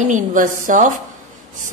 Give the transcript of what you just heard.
Inverse of.